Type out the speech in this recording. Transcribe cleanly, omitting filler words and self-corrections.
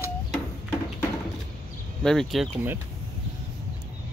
Baby, ¿quiere comer?